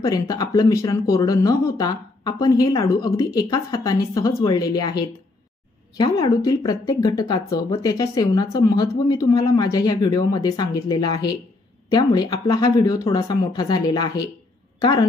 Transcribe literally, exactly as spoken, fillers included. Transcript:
पर्यंत आपलं मिश्रण कोरडं न होता आपण हे लाडू अगदी एकाच हाताने सहज वळलेले आहेत. ह्या लाडूतील प्रत्येक घटकाचं व त्याच्या सेवनाचं महत्त्व मी तुम्हाला माझ्या ह्या व्हिडिओमध्ये सांगितलेलं आहे, त्यामुळे आपला हा व्हिडिओ थोडासा मोठा झालेला आहे. कारण.